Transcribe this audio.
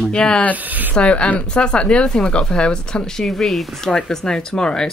Yeah, so that's that. The other thing we got for her was a ton. She reads like there's no tomorrow.